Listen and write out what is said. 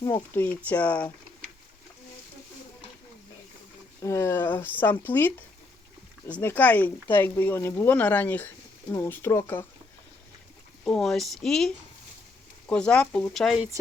Смоктується сам плід, зникає, так якби його не було на ранніх, ну, строках. Ось, і коза, виходить.